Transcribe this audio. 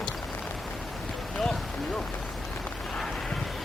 No.